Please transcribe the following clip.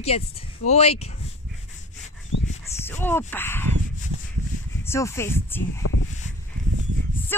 Jetzt, ruhig. Super. So festziehen.